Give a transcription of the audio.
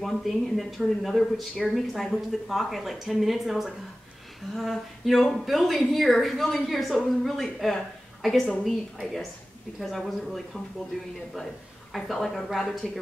One thing and then turned another, which scared me because I looked at the clock, I had like 10 minutes, and I was like, you know, building here, building here. So it was really, I guess, a leap, I guess, because I wasn't really comfortable doing it, but I felt like I'd rather take a